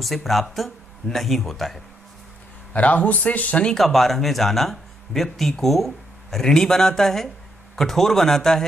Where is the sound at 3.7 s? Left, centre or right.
Centre.